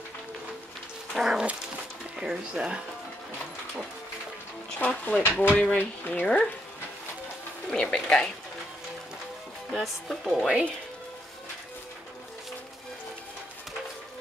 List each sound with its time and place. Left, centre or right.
1.1 s dog: centre
2.1 s speech: centre
4.7 s speech: left
5.2 s speech: left
5.6 s speech: left
6.2 s speech: centre
7.7 s speech: centre
9.7 s speech: centre